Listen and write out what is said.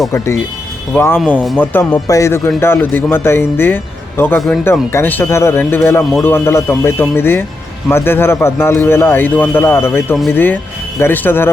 1. వాము మొత్తం 35 క్వింటాలు దిగుమతి అయింది. ఒక క్వింటం కనిష్ట ధర 2399, మధ్య ధర 14,569, గరిష్ట ధర.